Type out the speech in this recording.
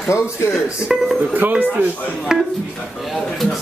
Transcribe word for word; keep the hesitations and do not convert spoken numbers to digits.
Coasters. The coasters.